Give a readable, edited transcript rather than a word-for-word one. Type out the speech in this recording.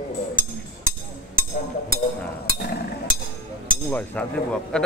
สูง 130 บวก อัน